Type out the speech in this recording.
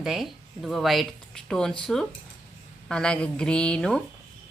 ఇదిగో white stones, అలాగే green.